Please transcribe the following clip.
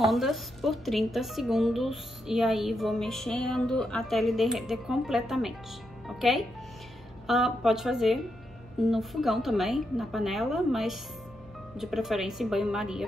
Ondas por 30 segundos e aí vou mexendo até ele derreter completamente, ok? Pode fazer no fogão também, na panela, mas de preferência em banho-maria.